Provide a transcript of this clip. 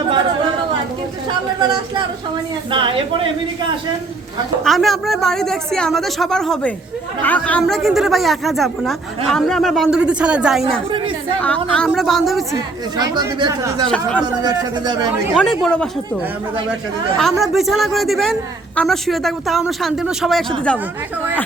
ধন্যবাদ, কিন্তু সামনের বার আসলে আরো সময় নিয়ে আসবেন। না, এরপরে আমেরিকা আসেন। আমি আপনার বাড়ি দেখছি, আমাদের সবার হবে। আমরা কিন্তু রে ভাই একা যাব না, আমরা আমার বান্ধবীদের ছাড়া যাই না। আমরা বান্ধবী সব বান্ধবী একসাথে যাবে, সব বান্ধবী একসাথে যাবে আমেরিকা। অনেক বড় বাসা তো। হ্যাঁ, আমরা যাবো একসাথে যাবো। আমরা বিছানা করে দিবেন, আমরা শুয়ে থাকবো, তাও আমরা শান্তি, আমরা সবাই একসাথে যাবো।